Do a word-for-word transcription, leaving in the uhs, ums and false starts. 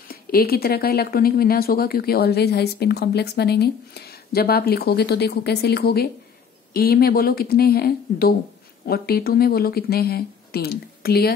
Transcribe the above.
एक ही तरह का इलेक्ट्रॉनिक विन्यास होगा क्योंकि always high spin complex बनेंगे। जब आप लिखोगे तो देखो कैसे लिखोगे, ई में बोलो कितने हैं दो और टी टू में बोलो कितने हैं तीन। क्लियर।